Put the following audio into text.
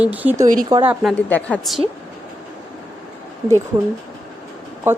ঘি তৈরি করা আপনাদের দেখাচ্ছি। দেখুন।